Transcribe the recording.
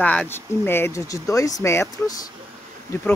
Em média de 2 metros de